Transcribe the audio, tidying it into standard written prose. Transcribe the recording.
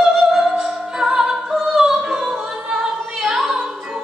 Mabubulag.